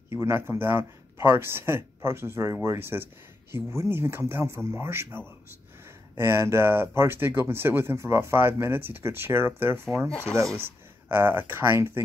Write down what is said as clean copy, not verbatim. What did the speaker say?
He would not come down. Parks was very worried. He says he wouldn't even come down for marshmallows. And Parks did go up and sit with him for about 5 minutes. He took a chair up there for him. So that was a kind thing.